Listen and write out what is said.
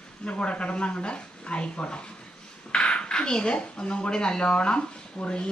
ഇതിന്റെ കൂടെ കിടന്ന് അങ്ങോട്ട് ആയിക്കോട്ടെ. ഇനി ഇത് ഒന്നും കൂടി നല്ലോണം കുറുകി.